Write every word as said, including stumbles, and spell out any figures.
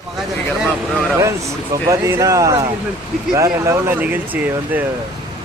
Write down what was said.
Friends, இப்போ பார்த்தீங்கன்னா வேறு லெவலில் நிகழ்ச்சி வந்து.